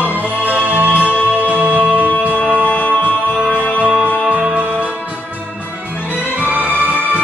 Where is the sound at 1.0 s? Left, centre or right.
Left.